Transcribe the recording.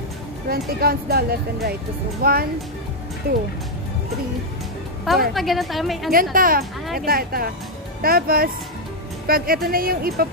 20 counts daw, left and right. So, 1, 2, 3, 4. Parang pag ganun tayo, may ano. Ganito. Ah, Ito, ito. Tapos, pag ito na yung.